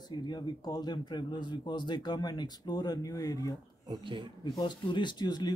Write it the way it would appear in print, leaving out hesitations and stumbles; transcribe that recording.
Area, we call them travelers because they come and explore a new area. Okay. Because tourists usually.